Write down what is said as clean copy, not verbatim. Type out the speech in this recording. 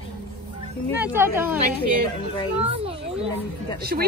No, it's all Thank you. Should we?